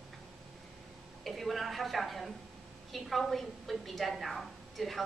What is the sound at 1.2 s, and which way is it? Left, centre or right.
A woman's voice, centre.